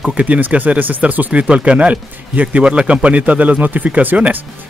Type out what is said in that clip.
Que tienes que hacer es estar suscrito al canal y activar la campanita de las notificaciones.